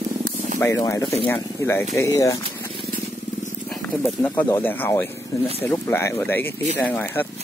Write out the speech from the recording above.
Bay ra ngoài rất là nhanh. Với lại cái bịch nó có độ đàn hồi nên nó sẽ rút lại và đẩy cái khí ra ngoài hết.